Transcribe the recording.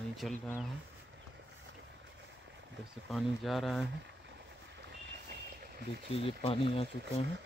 पानी चल रहा है, इधर से पानी जा रहा है। देखिए ये पानी आ चुका है।